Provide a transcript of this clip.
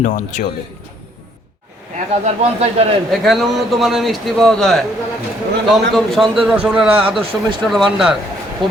অঞ্চলে। 1050 করেন। এখানে উন্নত মানের মিষ্টি পাওয়া যায়। চমচম, সন্দেশ, রসগোল্লা, আদর্শ মিষ্টান্ন ভান্ডার। খুব।